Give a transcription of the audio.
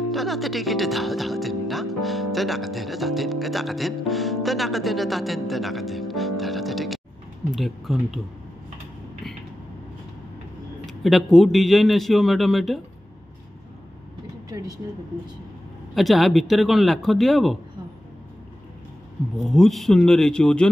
ଦେଖନ୍ତୁ, ଏଇଟା କେଉଁ ଡିଜାଇନ୍ ଆସିବ ମ୍ୟାଡ଼ାମ୍ ଏଇଟା? ଟ୍ରାଡିସନାଲ ପ୍ୟାଟର୍ନ ଅଛି। ଆଚ୍ଛା, ଆ ଭିତରେ କ'ଣ ଲାଖ ଦିଆହେବ? ହଁ। ବହୁତ ସୁନ୍ଦର ହେଇଛି। ଓଜନ।